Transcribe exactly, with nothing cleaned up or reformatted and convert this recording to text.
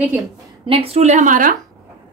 देखिए next rule है हमारा।